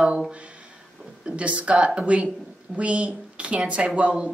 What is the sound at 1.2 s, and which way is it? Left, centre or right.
Speech, right.